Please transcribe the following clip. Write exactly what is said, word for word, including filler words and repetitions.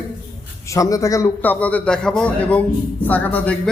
সামনে থেকে লুকটা আপনাদের দেখাবো এবং চাকাটা দেখবেন।